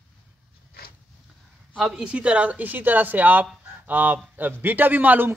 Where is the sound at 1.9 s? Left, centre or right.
Centre.